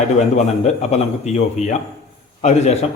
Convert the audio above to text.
ആയിട്ട് വെന്ത് വന്നിട്ടുണ്ട്. അപ്പോൾ നമുക്ക് തീ ഓഫ് ചെയ്യാം. അതിനുശേഷം